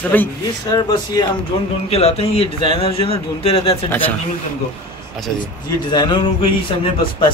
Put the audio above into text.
तो भाई ये सर बस ये हम ढूंढ ढूंढ के लाते हैं, ये डिजाइनर जो है ना ढूंढते रहते हैं, ऐसे डिजाइन नहीं मिलते उनको। अच्छा जी, ये डिजाइनरों को ही समझे बस।